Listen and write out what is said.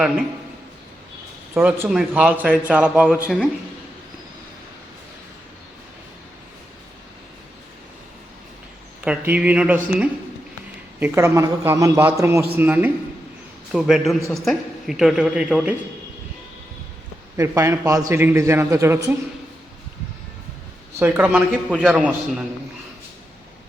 అండి. చూడొచ్చు, మీకు హాల్ సైజ్ చాలా బాగా వచ్చింది. ఇక్కడ టీవీ యూనిట్ వస్తుంది. ఇక్కడ మనకు కామన్ బాత్రూమ్ వస్తుందండి. 2 బెడ్రూమ్స్ వస్తాయి, ఇటు ఒకటి ఒకటి ఇటు ఒకటి. మీరు పైన Paul ceiling design అంతా చూడొచ్చు. సో ఇక్కడ మనకి పూజా రూమ్ వస్తుందండి.